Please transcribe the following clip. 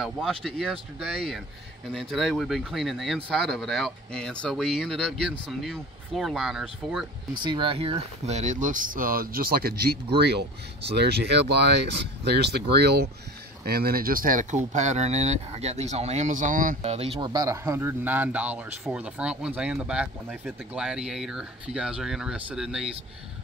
I washed it yesterday, and then today we've been cleaning the inside of it out, and so we ended up getting some new floor liners for it. You can see right here that it looks just like a Jeep grill. So there's your headlights, there's the grill, and then it just had a cool pattern in it. I got these on Amazon. These were about $109 for the front ones and the back one. They fit the Gladiator. If you guys are interested in these,